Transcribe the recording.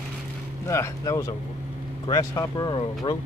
That was a grasshopper or a roach.